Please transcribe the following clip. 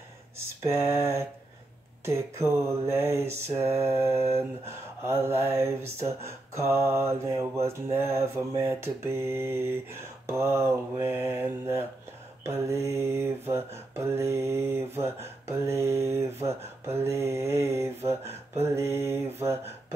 Speculation, our lives, the calling was never meant to be. But when believe, believe, believe, believe, believe.